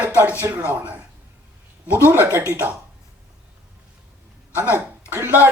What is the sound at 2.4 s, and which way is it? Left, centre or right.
Speech, right.